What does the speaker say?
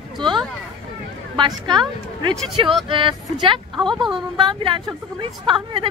Başka? Rechichi sıcak hava balonundan bilen çoktu. Bunu hiç tahmin edemiyorum.